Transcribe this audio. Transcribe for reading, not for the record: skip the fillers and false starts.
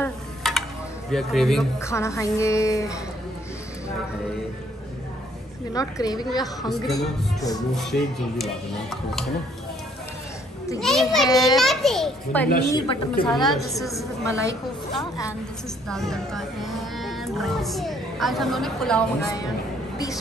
We are craving. खाना खाएंगे। We are not craving, we are hungry. Strawberry shake जल्दी ला देना थोड़ा सा ना। तो ये है paneer butter masala, this is malai kofta and this is dal tadka and rice. आज हम लोगों ने पुलाव मंगाए हैं।